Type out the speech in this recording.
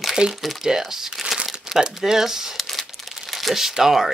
Paint the disc. But this star.